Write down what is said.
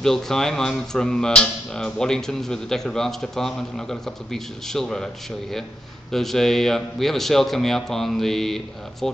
Bill Kime. I'm from Waddington's with the Decorative Arts Department, and I've got a couple of pieces of silver I'd like to show you here. There's we have a sale coming up on the